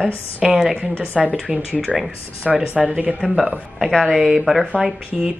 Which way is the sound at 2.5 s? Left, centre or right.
Right.